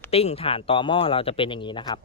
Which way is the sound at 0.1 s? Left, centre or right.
Centre.